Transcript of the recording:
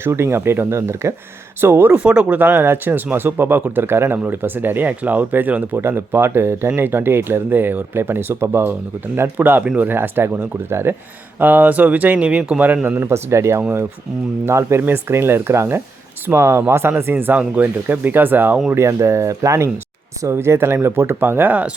Shooting update வந்து வந்திருக்கு. So ஒரு ஃபோட்டோ கொடுத்தாலும் நச்சுன்னு சும்மா சூப்பராக கொடுத்துருக்காரு நம்மளுடைய பசு டேடி. ஆக்சுவலாக அவர் பேஜில் வந்து போட்டு அந்த பாட்டு 10/8/28லேருந்து ஒரு ப்ளே பண்ணி சூப்பராக ஒன்று கொடுத்தாரு. நட்புடா அப்படின்னு ஒரு ஹேஷ்டேக் ஒன்று கொடுத்தாரு. ஸோ விஜய், நிவின், குமரன் வந்து பசு டேடி அவங்க 4 பேருமே ஸ்க்ரீனில் இருக்கிறாங்க. சும்மா மாசான சீன்ஸ் தான் வந்து போயிட்டு இருக்கு. Because அவங்களுடைய அந்த பிளானிங் ஸோ விஜய் தலைமையில் போட்டிருப்பாங்க.